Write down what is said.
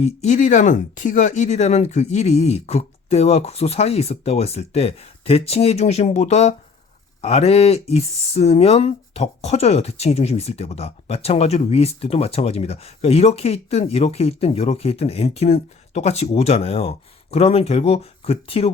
이 1이라는 t가 1이라는 그 1이 극대와 극소 사이에 있었다고 했을 때 대칭의 중심보다 아래에 있으면 더 커져요. 대칭의 중심 있을 때보다. 마찬가지로 위에 있을 때도 마찬가지입니다. 그러니까 이렇게 있든 이렇게 있든 이렇게 있든 NT는 똑같이 5잖아요. 그러면 결국 그 t로.